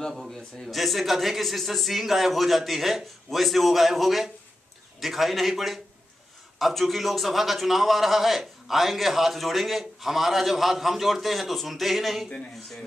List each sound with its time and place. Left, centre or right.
0.3 s a man's voice: centre